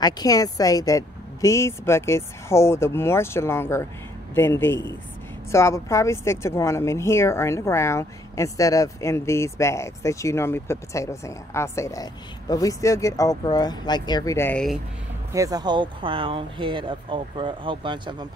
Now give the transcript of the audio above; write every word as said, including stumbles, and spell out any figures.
I can't say that these buckets hold the moisture longer than these. So I would probably stick to growing them in here or in the ground instead of in these bags that you normally put potatoes in. I'll say that. But we still get okra like every day. Here's a whole crown head of okra, a whole bunch of them.